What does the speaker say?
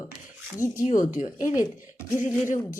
Gidiyor diyor. Evet, birileri.